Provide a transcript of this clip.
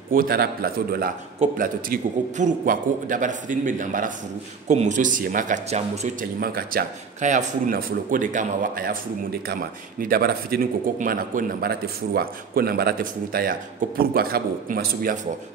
K'o taara plateau dɔ la, ko plateau tigi ko ko pourquoi ko dabara fitinin bɛ nanbara furu, ko muso sema ka ca, muso cɛɲuman ka ca, k'a y'a furu nafolo ko de kama wa, a y'a furu mun de kama? Ni dabara fitinin ko ko kuma na ko nanbara tɛ furu wa, ko nanbara tɛ furuta ya, ko pourquoi k'a b'o kuma suguya fɔ.